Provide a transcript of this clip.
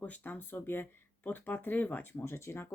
Tam sobie podpatrywać, możecie na